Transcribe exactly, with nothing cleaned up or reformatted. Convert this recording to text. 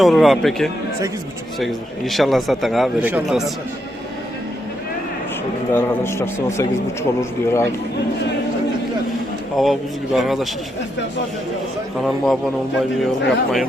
Olur abi peki? Sekiz buçuk. sekiz buçuk. İnşallah zaten abi, bereketli olsun. Şöyle arkadaşlar son sekiz buçuk olur diyor abi. Hava buz gibi arkadaşlar. Kanalıma abone olmayı ve yorum yapmayı.